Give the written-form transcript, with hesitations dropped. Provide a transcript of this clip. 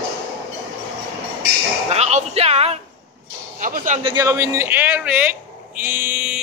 Naka-off siya, ha? Tapos ang gagawin ni Eric,